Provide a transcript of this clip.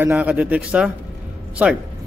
Nakaka-detect sa SART.